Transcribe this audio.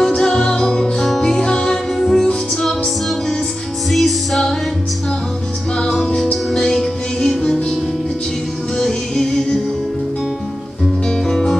Down behind the rooftops of this seaside town is bound to make me wish that you were here.